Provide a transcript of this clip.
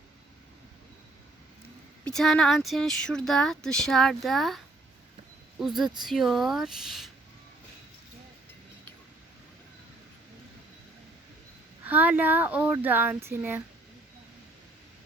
Bir tane anteni şurada dışarıda uzatıyor. Hala orada anteni.